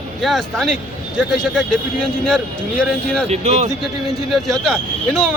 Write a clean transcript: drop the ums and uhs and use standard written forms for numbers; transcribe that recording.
ત્યાં સ્થાનિક જે કહી શકાય deputy engineer, junior engineer, executive engineer જે હતા એનો.